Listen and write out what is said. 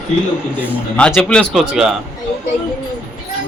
ఆ చెప్పులు వేసుకోవచ్చుగా. అవి తగ్గినాయి.